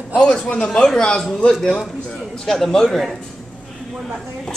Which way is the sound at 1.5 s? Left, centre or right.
Centre.